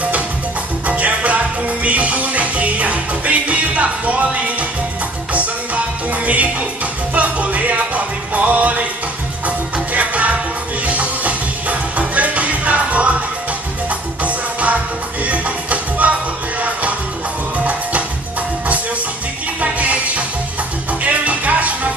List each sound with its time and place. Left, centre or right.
0.8 s music: right
6.2 s music: right
9.9 s music: right
19.6 s music: right